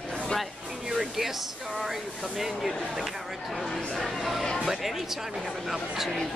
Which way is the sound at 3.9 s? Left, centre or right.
Centre.